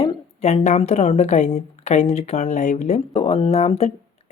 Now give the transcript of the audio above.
രണ്ടാമത്തെ റൗണ്ട് കഴിഞ്ഞിരിക്കുകയാണ് ലൈവിൽ. ഒന്നാമത്തെ.